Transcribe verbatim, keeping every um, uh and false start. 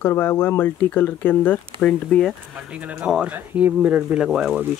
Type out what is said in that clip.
करवाया हुआ है, मल्टी कलर के अंदर प्रिंट भी है मल्टी कलर का और ये मिरर भी लगवाया हुआ है बीच।